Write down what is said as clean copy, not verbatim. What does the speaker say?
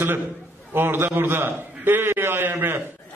Orada burada. Ey IMF!